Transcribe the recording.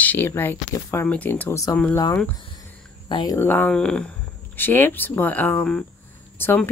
Shape, like you form it into some long, like long shapes, but some.